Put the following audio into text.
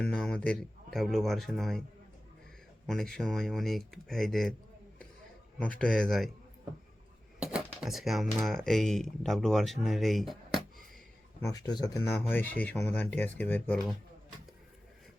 জন্য আমাদের W version হয়, অনেক সময় অনেক ভাইদের নষ্ট হয়ে যায়। আজকে আমরা এই ডাব্লু ভার্সনের এই নষ্ট যাতে না হয় সেই সমাধানটি আজকে বের করব।